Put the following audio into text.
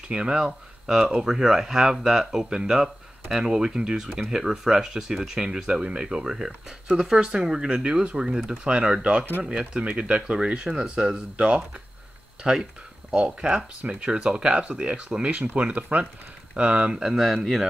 HTML. Over here I have that opened up, and what we can do is we can hit refresh to see the changes that we make over here. So the first thing we're going to do is we're going to define our document. We have to make a declaration that says doctype, all caps, make sure it's all caps with the exclamation point at the front, and then,